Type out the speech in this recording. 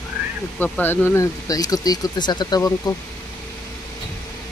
Nagpapaano na, paikot-ikot na sa katawan ko.